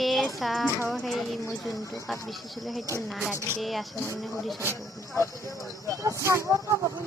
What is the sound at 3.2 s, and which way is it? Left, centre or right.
Speech, right.